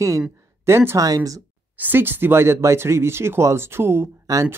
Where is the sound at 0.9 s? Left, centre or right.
Right.